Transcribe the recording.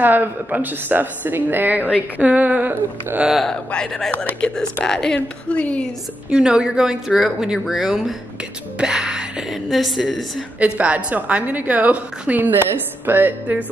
Have a bunch of stuff sitting there like, why did I let it get this bad? And please, you know you're going through it when your room gets bad, and it's bad. So I'm gonna go clean this, but there's